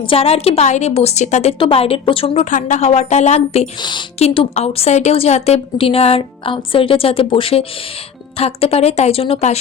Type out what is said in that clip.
যারা আর কি বাইরে বসছে তাদের তো বাইরের প্রচণ্ড ঠান্ডা হাওয়াটা লাগবে, কিন্তু আউটসাইডেও যাতে ডিনার আউটসাইডে যাতে বসে থাকতে পারে তাই জন্য পাশে।